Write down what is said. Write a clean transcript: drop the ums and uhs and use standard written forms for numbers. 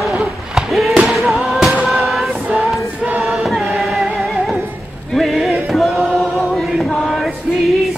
In all our sons' command, with glowing hearts we